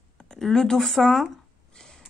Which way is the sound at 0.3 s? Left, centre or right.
Centre.